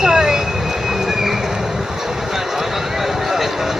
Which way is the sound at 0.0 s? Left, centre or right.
Right.